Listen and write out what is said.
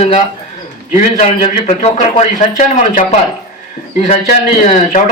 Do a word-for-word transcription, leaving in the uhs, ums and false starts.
జీవించాలని చెప్పి ప్రతి ఒక్కరు కూడా ఈ సత్యాన్ని మనం చెప్పాలి. ఈ సత్యాన్ని చెప్పడం.